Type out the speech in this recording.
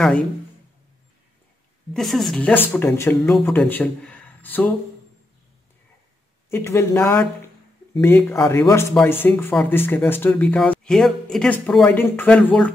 Time, this is less potential, low potential, so it will not make a reverse biasing for this capacitor because here it is providing 12 volt.